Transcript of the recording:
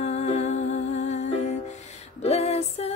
Blessed.